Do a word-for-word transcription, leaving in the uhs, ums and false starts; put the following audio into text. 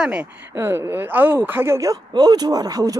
그다음에 어, 아우 가격이요? 어우 좋아라. 아우 좋아.